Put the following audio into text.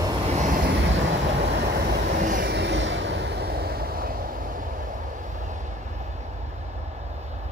(no speech)